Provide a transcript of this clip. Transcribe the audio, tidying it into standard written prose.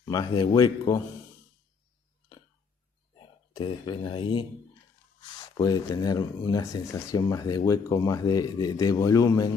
más de hueco. Ustedes ven ahí, puede tener una sensación más de hueco, más de volumen.